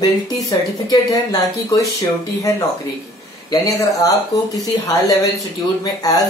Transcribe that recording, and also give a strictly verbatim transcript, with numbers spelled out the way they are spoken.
Eligibility certificate है, ना कि कोई श्योरिटी है नौकरी की। यानी अगर आपको किसी high level institute में एज।